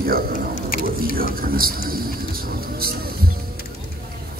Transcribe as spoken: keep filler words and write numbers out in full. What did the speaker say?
إياك نعبد وإياك نستعين. اهدنا الصراط المستقيم.